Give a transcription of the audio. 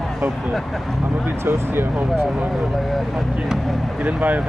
Hopefully. I'm gonna be toasty at home, so I'm not going. Fuck you. You didn't buy a